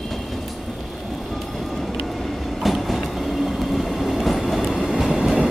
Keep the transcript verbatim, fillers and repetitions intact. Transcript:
(no speech)